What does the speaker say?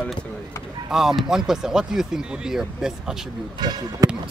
One question, what do you think would be your best attribute that you bring